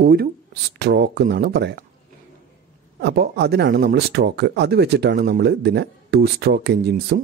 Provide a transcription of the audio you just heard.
ഒരു സ്ട്രോക്ക് എന്നാണ് പറയുക. അപ്പോൾ അതിനാണ് നമ്മൾ സ്ട്രോക്ക്. അത് വെച്ചിട്ടാണ് നമ്മൾ ഇതിനെ ടു സ്ട്രോക്ക് എൻജിൻസും.